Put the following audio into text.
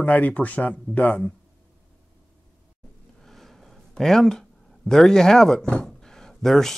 90% done. And there you have it. There's